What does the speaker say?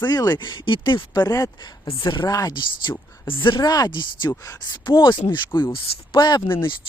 Сили йти вперед з радістю, з радістю, з посмішкою, з впевненістю.